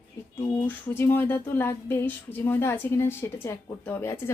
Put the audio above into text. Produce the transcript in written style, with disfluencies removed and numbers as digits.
একটু সুজি ময়দা তো লাগবেই, সুজি ময়দা আছে কিনা সেটা চেক করতে হবে। আচ্ছা।